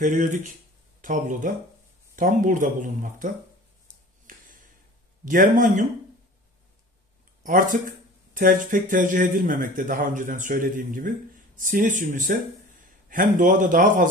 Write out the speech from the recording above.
Periyodik tabloda tam burada bulunmakta. Germanyum artık pek tercih edilmemekte, daha önceden söylediğim gibi. Silisyum ise hem doğada daha fazla